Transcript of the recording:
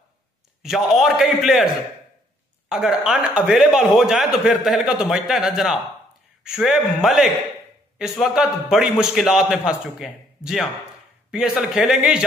या और कई प्लेयर्स अगर अनअवेलेबल हो जाएं तो फिर तहलका तो मचता है ना जनाब। शुएब मलिक इस वक्त बड़ी मुश्किलात में फंस चुके हैं। जी हां, PSL खेलेंगे।